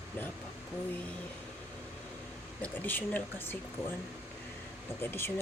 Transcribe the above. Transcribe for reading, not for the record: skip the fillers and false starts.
Naa pa ko'y nag-additional kasi kuan. Nag-additional.